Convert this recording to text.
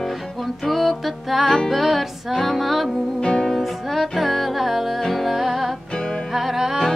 Untuk tetap bersamamu setelah lelah berharap.